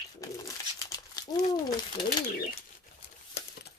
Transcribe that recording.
Three. Ooh, three.